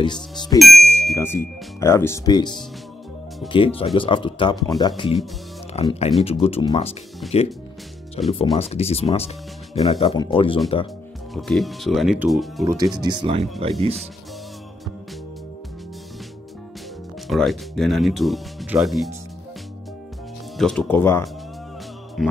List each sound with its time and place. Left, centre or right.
0.0 s speech: centre
0.6 s speech: centre
11.3 s speech: centre
12.9 s speech: centre
17.3 s speech: centre
20.5 s speech: centre
22.2 s music: centre